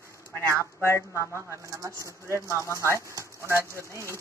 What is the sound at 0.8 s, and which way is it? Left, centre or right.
Speech, left.